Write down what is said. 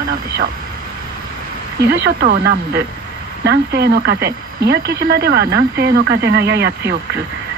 うでしょう。伊豆諸島南部、南西の風、三宅島では南西の風がやや強く、